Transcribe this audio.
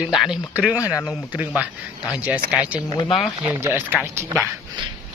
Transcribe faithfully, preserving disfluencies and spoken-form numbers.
យើងដាក់នេះមួយគ្រឿងហើយណានោះមួយគ្រឿងបាទតោះយកស្កាយចេញមួយមកយើងយកស្កាយជីកបាទ។